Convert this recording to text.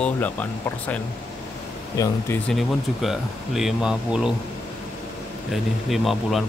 Yang di sini pun juga 50 ya, ini 50-an.